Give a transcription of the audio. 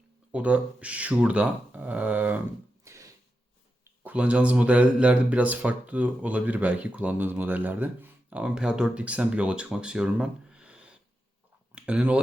O da şurada. Kullanacağınız modellerde biraz farklı olabilir belki kullandığınız modellerde. Ama PA4X'ten bir yola çıkmak istiyorum ben. Önemli olan